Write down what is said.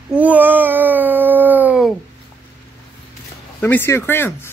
Whoa! Let me see your crayons.